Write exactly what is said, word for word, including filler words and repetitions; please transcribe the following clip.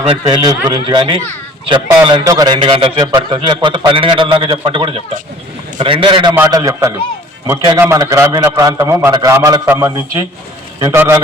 Government failures గురించి కానీ చెప్పాలంటే ఒక రెండు గంటల సేపు పడుతుంది, లేకపోతే పన్నెండు గంటల దాకా చెప్పమంటే కూడా చెప్తాను. రెండే రెండు మాటలు చెప్తాను. ముఖ్యంగా మన గ్రామీణ ప్రాంతము, మన గ్రామాలకు సంబంధించి ఇంతవరకు.